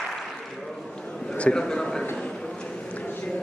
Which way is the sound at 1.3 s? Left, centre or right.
Centre.